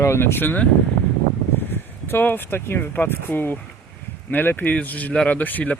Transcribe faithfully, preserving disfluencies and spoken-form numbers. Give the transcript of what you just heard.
Moralne czyny, to w takim wypadku najlepiej jest żyć dla radości i dla